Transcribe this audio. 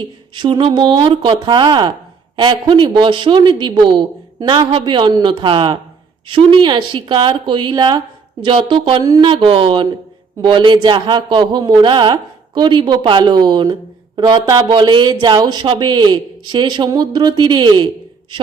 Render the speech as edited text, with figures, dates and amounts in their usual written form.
শুনো মোর কথা, এখনই বসন দিব, না হবে অন্যথা। শুনিয়া স্বীকার কইলা যত কন্যাগণ, বলে যাহা কহ মোরা করিব পালন। রতা বলে যাও সবে সে সমুদ্র তীরে।